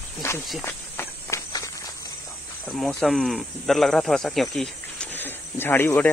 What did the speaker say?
नीचे नीचे। और मौसम डर लग रहा थोड़ा सा क्योंकि झाड़ी वोड़े।